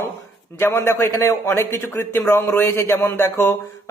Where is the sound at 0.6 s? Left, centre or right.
Left.